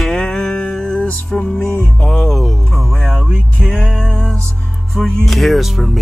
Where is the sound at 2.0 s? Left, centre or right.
Centre.